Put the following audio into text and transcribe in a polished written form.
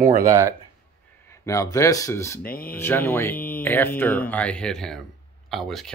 More of that. Now this is generally after I hit him, I was